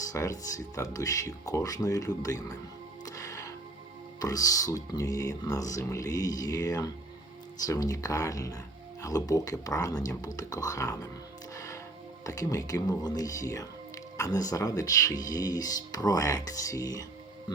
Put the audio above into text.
Серці та душі кожної людини, присутньої на землі, є це унікальне, глибоке прагнення бути коханим, такими, якими вони є, а не заради чиєїсь проекції.